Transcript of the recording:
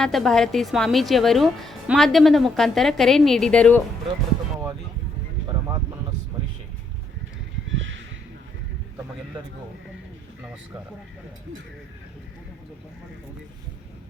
ಭಾರತಿ ಸ್ವಾಮೀಜಿಯವರು ಮಾಧ್ಯಮದ ಮುಖಾಂತರ ಕರೆ ನೀಡಿದರು. ಪ್ರಪ್ರಥಮವಾಗಿ ಪರಮಾತ್ಮನನ್ನು ಸ್ಮರಿಸಿ ತಮಗೆಲ್ಲರಿಗೂ ನಮಸ್ಕಾರ.